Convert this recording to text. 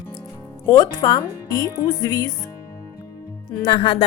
От вам і узвіз. Нагадаю.